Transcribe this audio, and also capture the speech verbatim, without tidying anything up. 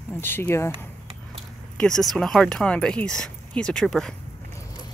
And she uh, gives this one a hard time, but he's, he's a trooper.